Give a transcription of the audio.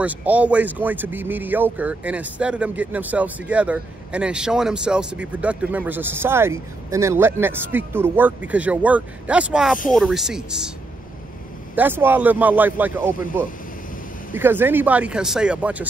Is always going to be mediocre, and instead of them getting themselves together and then showing themselves to be productive members of society and then letting that speak through the work, because your work, that's why I pull the receipts. That's why I live my life like an open book, because anybody can say a bunch of